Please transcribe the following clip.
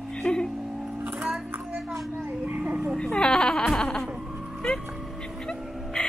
Grabe kuya tatay.